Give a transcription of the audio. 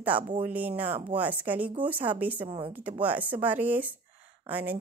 Tak boleh nak buat sekaligus habis semua. Kita buat sebaris. Nanti.